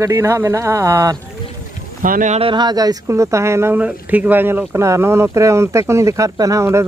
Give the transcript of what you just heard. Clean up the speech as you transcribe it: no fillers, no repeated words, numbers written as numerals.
ᱜᱟᱹᱰᱤ ᱱᱟᱦᱟᱜ ᱢᱮᱱᱟᱜᱼᱟ᱾ ᱟᱨ ᱦᱟᱱᱮ ᱦᱟᱸᱰᱮ ᱱᱟᱦᱟᱜ ᱡᱟ ᱥᱠᱩᱞ ᱫᱚ ᱛᱟᱦᱮᱸᱭᱮᱱᱟ, ᱩᱱᱟᱹᱜ ᱴᱷᱤᱠ ᱵᱟᱭ ᱧᱮᱞᱚᱜ ᱠᱟᱱᱟ᱾ ᱟᱨ ᱱᱚᱜᱼᱚ ᱱᱚᱛᱮ ᱨᱮ ᱚᱱᱛᱮ ᱠᱷᱚᱱᱤᱧ ᱫᱮᱠᱷᱟᱣᱟᱫ ᱯᱮ ᱱᱟᱦᱟᱜ, ᱚᱸᱰᱮ᱾